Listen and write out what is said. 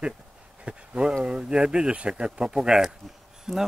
Не обидишься, как попугаях. Ну.